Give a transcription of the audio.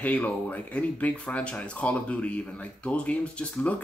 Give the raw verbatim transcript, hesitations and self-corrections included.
Halo, like any big franchise, Call of Duty even, like those games just look